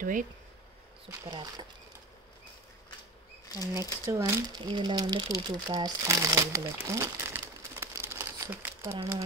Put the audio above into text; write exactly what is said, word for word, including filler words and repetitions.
Wait சூப்பராக இருக்குது. And next one, இதில் வந்து two two purse தான் அவைலபிள் இருக்கும். சூப்பரான.